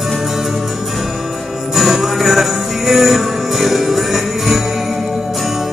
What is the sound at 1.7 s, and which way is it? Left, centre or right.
Music, centre.